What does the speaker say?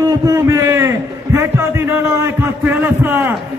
භූමියේ හෙට දින නායකත්වය ලෙස.